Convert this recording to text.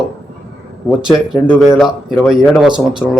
వచ్చే 2027వ సంవత్సరంలో.